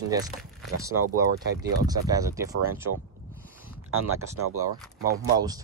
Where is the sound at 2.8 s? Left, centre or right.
Right.